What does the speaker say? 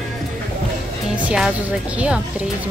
Tem esse Asus aqui, ó, 3